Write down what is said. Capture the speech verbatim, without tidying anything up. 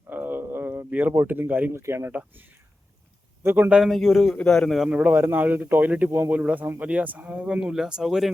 Beer ബോട്ടിലും കാര്യങ്ങളൊക്കെയാണ് കേട്ടോ. ഇതൊക്കെ ഉണ്ടായിരുന്നെങ്കിൽ ഒരു ഇതായിരുന്നു. കാരണം ഇവിടെ വരുന്ന ആളുകൾക്ക് ടോയ്ലറ്റിൽ പോകാൻ പോലും ഇവിടെ സം- വലിയ സ- ഇതൊന്നുമില്ല, സൗകര്യം.